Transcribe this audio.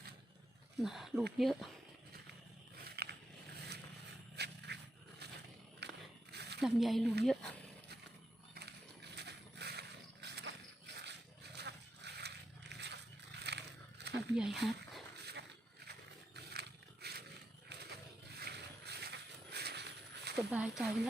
นะลูกเยอะ ลำไยลูกเยอะ ลำไยฮัก สบายใจแล้ว